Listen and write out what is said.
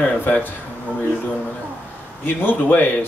In fact, when we were doing it, he moved away.